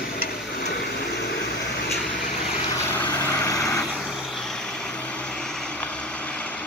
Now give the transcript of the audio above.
(no speech)